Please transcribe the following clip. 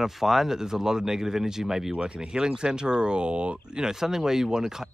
To find that there's a lot of negative energy, maybe you work in a healing center or, you know, something where you want to